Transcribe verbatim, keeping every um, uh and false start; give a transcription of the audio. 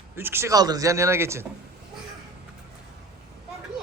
Üç kişi kaldınız, yan yana geçin.